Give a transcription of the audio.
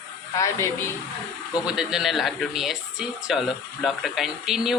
Hi baby, গপুদের জন্য লাড্ডু নিয়ে এসেছি। চলো ব্লগটা কন্টিনিউ।